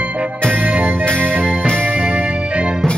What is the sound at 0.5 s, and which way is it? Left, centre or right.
Organ, right.